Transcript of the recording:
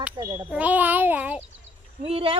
మీరే.